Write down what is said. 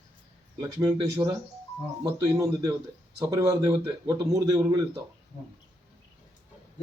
ಲಕ್ಷ್ಮೀ ವೆಂಕಟೇಶ್ವರ ಮತ್ತು ಇನ್ನೊಂದು ದೇವತೆ, ಸಪರಿವಾರ ದೇವತೆ, ಒಟ್ಟು ಮೂರು ದೇವರುಗಳು ಇರ್ತಾವೆ.